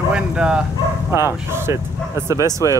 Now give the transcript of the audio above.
Wind on the ocean. Shit. That's the best way.